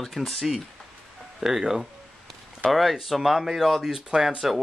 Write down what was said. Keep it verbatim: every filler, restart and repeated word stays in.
Can see. There you go. All right, so Mom made all these plants at